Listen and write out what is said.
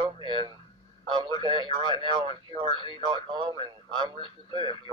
And I'm looking at you right now on QRZ.com, and I'm listed too if you